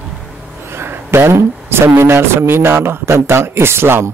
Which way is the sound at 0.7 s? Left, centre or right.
Right.